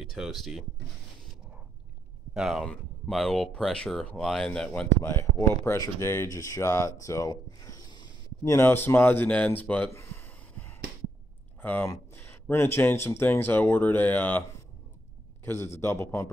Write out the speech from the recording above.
Toasty. My oil pressure line that went to my oil pressure gauge is shot, so you know, some odds and ends, but we're gonna change some things. I ordered a because it's a double pumper.